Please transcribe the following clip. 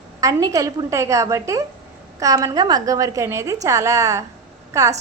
అన్నీ కలిపి ఉంటాయి కాబట్టి కామన్గా మగ్గం వర్క్ అనేది చాలా కాస్ట్.